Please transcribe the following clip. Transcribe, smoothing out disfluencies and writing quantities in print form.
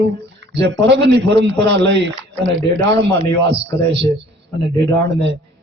જે પરબની પરંપરા લઈ અને ડેડાણમાં નિવાસ કરે છે અને ડેડાણને.